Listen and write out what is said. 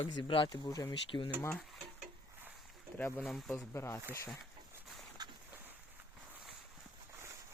Зібрати, бо вже мішків нема. Треба нам позбирати ще.